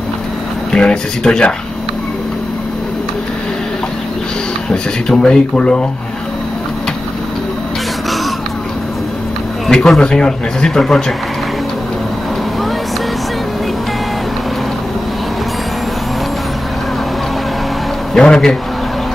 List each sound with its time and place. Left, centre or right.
0.7 s speech: centre
4.6 s speech: centre
9.7 s speech: centre
18.1 s speech: centre